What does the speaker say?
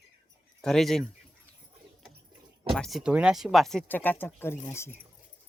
ઘરે જઈને બારસી ધોઈ નાખી, બારસી ચકાચક કરી નાખી.